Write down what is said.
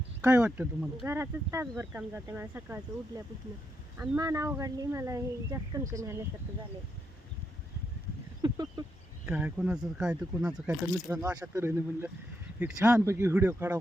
काय वाटतं तुम्हाला? घरातच तासभर काम जाते मला सकाळचं उठल्यापासून, आणि मान अवघडली मला, हे जास्त कणकणी आल्यासारखं झालंय. काय कोणाचं काय तर कोणाचं काय. तर मित्रांनो, अशा तऱ्हेने म्हणलं एक छानपैकी व्हिडिओ काढावं.